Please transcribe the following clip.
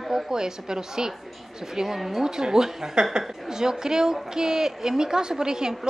Poco eso, pero sí, sufrimos mucho bullying. Yo creo que en mi caso, por ejemplo,